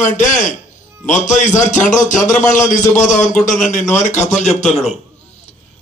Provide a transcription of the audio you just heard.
అంటే మొత్తం ఈసారి చంద్రమండలం తీసుకుపోతాం అనుకుంటున్నాను నిన్ను అని కథలు చెప్తున్నాడు.